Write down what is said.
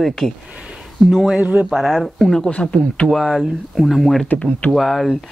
De que no es reparar una cosa puntual, una muerte puntual,